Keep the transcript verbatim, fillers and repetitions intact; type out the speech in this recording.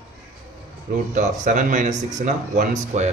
Root of seven minus சிக்ஸ்னா one square.